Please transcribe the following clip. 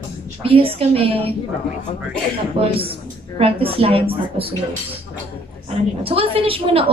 Bihis kami, tapos practice lines, tapos rehearse. Parang ganun. So we'll finish muna.